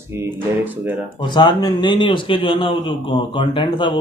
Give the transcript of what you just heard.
की लिरिक्स वगैरह। और साथ में नहीं, उसके जो है ना वो जो कंटेंट था वो।